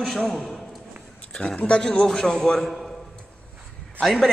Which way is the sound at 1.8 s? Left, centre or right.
Left.